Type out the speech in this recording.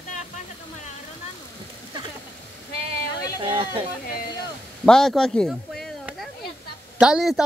Vaya, Coqui. ¿Está lista?